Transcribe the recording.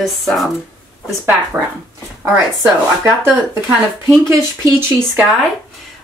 This background. All right, so I've got the kind of pinkish peachy sky.